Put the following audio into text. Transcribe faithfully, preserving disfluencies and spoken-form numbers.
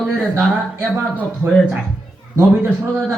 দ্বারা এবাদত হয়ে যায়। নবীদের ষড়যন্ত্র।